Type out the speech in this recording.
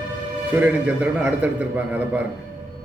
சூரியனும் சந்திரனும் அடுத்தடுத்து இருப்பாங்க, அதை பாருங்கள்.